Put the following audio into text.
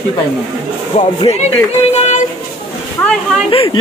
Wow, great, great. Hi, hi.